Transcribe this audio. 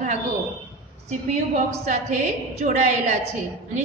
ભાગો CPU box સાથે જોડાયેલા છે અને.